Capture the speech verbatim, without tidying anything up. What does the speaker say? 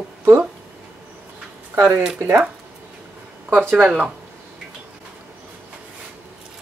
ഉപ്പ്, കറിവേപ്പില, കുറച്ച് വെള്ളം.